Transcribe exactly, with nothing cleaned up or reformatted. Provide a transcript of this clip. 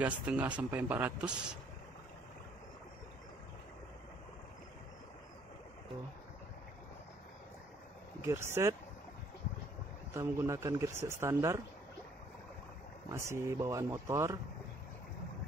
Tiga setengah sampai empat ratus. Gear set, kita menggunakan gear set standar, masih bawaan motor.